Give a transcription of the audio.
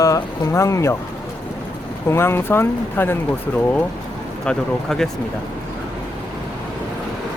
공항역, 공항선 타는 곳으로 가도록 하겠습니다.